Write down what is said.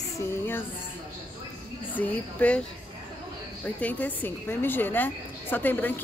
Calcinhas, zíper, 85, PMG, né? Só tem branquinho.